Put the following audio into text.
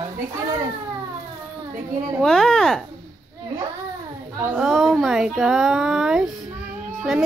¿De quién eres? ¿De quién eres? What? Oh my gosh. Let me